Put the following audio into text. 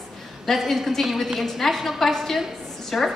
Let's continue with the international questions. Sir?